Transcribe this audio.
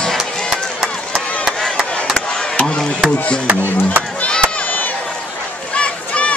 Automatic first down.